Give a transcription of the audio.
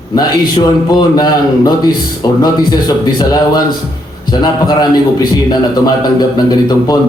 Na-issuean po ng notice or notices of disallowance sa napakaraming opisina na tumatanggap ng ganitong pondo.